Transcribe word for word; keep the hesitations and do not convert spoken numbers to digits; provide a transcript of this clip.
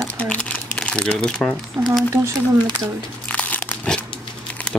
That part. You good at this part? Uh-huh. Don't show them the code.